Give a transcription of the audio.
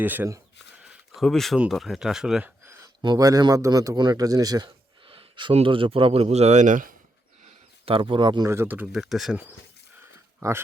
দিয়েছেন, খুবই সুন্দর। এটা আসলে মোবাইলের মাধ্যমে তো কোনো একটা জিনিসের সৌন্দর্য পুরোপুরি বোঝা যায় না, তারপরও আপনারা যতটুকু দেখতেছেন। আশা।